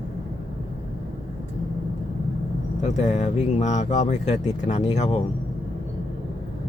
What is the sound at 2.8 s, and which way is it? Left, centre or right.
Speech, left.